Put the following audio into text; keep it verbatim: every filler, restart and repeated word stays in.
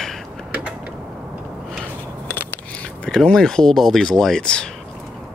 If I could only hold all these lights.